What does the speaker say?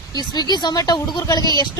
ಈ ಸ್ವಿಗ್ಗಿ ಝೊಮ್ಯಾಟೊ ಹುಡುಗರುಗಳಿಗೆ ಎಷ್ಟು.